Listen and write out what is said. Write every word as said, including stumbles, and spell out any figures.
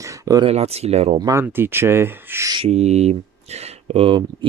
Relațiile romantice și uh,